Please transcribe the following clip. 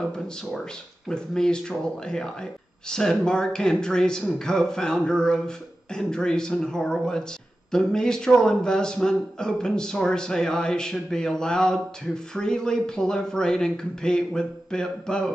Open source with Mistral AI, said Marc Andreessen, co-founder of Andreessen Horowitz. The Mistral investment open source AI should be allowed to freely proliferate and compete with both.